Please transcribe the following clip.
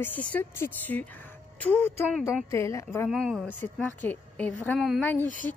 Aussi ce petit dessus, tout en dentelle. Vraiment, cette marque est vraiment magnifique.